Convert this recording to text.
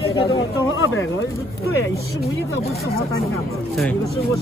正好200个，对，15一个不正好3000吗？对。一个15。